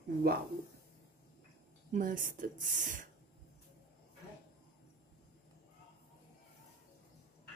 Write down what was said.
वाव, मस्तच.